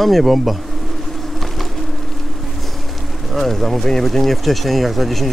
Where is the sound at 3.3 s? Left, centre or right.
Centre.